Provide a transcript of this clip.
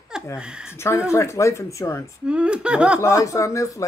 Yeah, she's trying to collect life insurance. No flies on this.